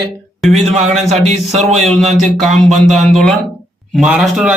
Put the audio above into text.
विविध मागण्यांसाठी सर्व योजनांचे काम बंद आंदोलन. महाराष्ट्र.